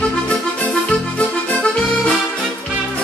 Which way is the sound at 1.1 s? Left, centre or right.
Centre.